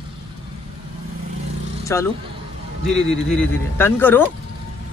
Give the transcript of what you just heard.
चालू, धीरे धीरे धीरे धीरे टर्न करो।